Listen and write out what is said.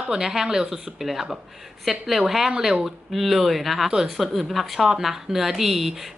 ตัวนี้แห้งเร็วสุดๆไปเลยอะแบบเซ็ตเร็วแห้งเร็วเลยนะคะ ส่วนอื่นพี่พักชอบนะ เนื้อดี